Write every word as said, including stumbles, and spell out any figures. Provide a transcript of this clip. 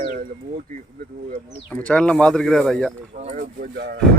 நம்ம சேனலில் பார்த்துருக்கிறார் ஐயா.